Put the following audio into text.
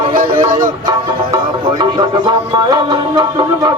পরিষদ বোম্বাই নতুন।